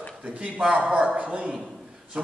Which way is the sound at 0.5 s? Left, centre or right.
Right.